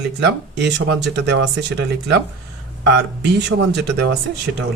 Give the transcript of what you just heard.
লিখলাম, এ সমান যেটা দেওয়া আছে সেটা লিখলাম, আর বি সমান যেটা দেওয়া আছে সেটাও।